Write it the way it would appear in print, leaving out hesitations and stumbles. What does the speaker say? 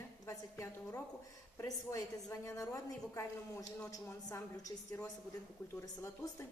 25 року присвоїти звання народний вокальному жіночому ансамблю «Чисті роси» будинку культури села Тустань.